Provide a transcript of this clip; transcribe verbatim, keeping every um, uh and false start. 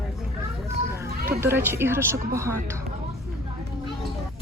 Тут, до речі, іграшок багато.